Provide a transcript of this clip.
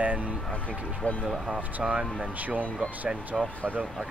Then I think it was 1-0 at half time, and then Sean got sent off. I